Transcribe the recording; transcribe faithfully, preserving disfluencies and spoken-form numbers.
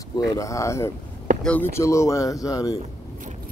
Squirrel to high heaven. Go get your little ass out of here.